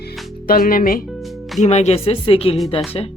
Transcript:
તલને મેં ધીમા ગેસે શેકી લીધા છે.